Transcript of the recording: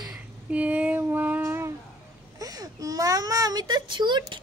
এ মা। মামা, আমি তো ছুট।